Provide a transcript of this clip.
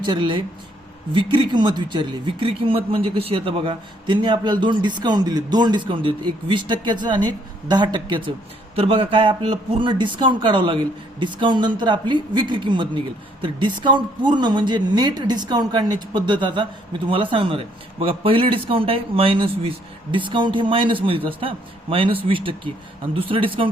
विचारले, विक्री किंमत विचारली. विक्री किंमत म्हणजे कशी? आता बघा, त्यांनी आपल्याला दोन डिस्काउंट दिले, दोन डिस्काउंट दिले, एक 20 टक्क्याचं आणि एक 10 टक्क्याचं. तर बघा काय, आपल्याला पूर्ण डिस्काउंट काढावं लागेल. डिस्काउंट नंतर आपली विक्री किंमत निघेल. तर डिस्काउंट पूर्ण म्हणजे नेट डिस्काउंट काढण्याची पद्धत आता मी तुम्हाला सांगणार आहे. बघा, पहिलं डिस्काउंट आहे -20. डिस्काउंट हे मायनसमध्येच असतं, -20%. आणि दुसरं डिस्काउंट.